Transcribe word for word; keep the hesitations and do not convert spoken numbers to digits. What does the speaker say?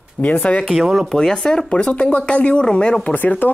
Bien sabía que yo no lo podía hacer, por eso tengo acá al Diego Romero, por cierto.